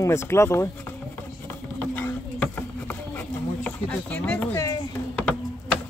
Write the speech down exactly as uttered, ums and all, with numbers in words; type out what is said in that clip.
Mezclado, eh. Está muy chiquita esta madre, güey.